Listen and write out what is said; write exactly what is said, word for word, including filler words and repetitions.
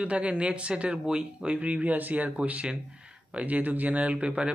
থাকে নেট সেটের বই, ওই previous year question, ওই যেহেতু জেনারেল পেপারে।